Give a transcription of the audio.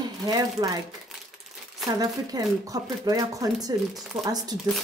Have like South African corporate lawyer content for us to discuss.